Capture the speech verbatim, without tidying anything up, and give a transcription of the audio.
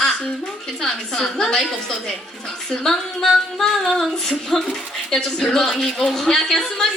스망 괜찮아, 괜찮아. 나 마이크 없어도 돼. 괜찮아. 스망망망 스망. 야, 좀 별로다. 스망이고. 야, 그냥 스망.